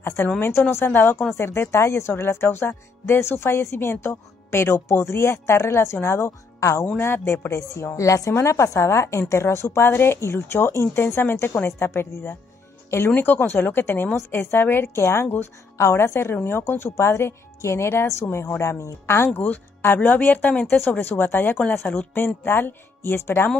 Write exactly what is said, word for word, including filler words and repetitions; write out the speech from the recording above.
Hasta el momento no se han dado a conocer detalles sobre las causas de su fallecimiento, pero podría estar relacionado a una depresión. La semana pasada enterró a su padre y luchó intensamente con esta pérdida. El único consuelo que tenemos es saber que Angus ahora se reunió con su padre, quien era su mejor amigo. Angus habló abiertamente sobre su batalla con la salud mental y esperamos